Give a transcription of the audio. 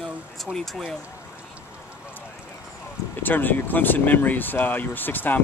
2012. In terms of your Clemson memories, you were six-time